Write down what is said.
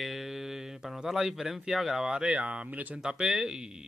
Para notar la diferencia grabaré a 1080p y